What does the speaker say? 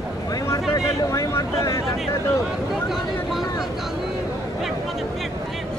वही मारता है कल्लू, वही मारता है, जानता है तो।